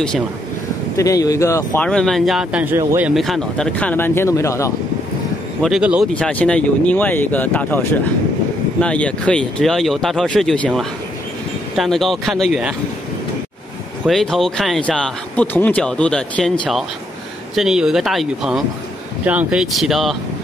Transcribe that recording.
就行了。这边有一个华润万家，但是我也没看到，但是看了半天都没找到。我这个楼底下现在有另外一个大超市，那也可以，只要有大超市就行了。站得高，看得远。回头看一下不同角度的天桥，这里有一个大雨棚，这样可以起到。